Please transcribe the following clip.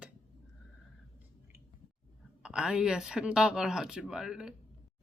아예 생각을 하지 말래.